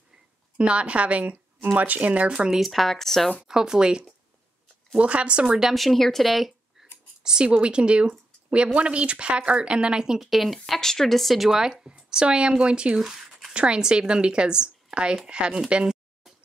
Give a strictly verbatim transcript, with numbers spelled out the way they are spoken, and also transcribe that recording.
not having much in there from these packs, so hopefully we'll have some redemption here today. See what we can do. We have one of each pack art, and then I think an extra Decidueye, so I am going to try and save them because I hadn't been.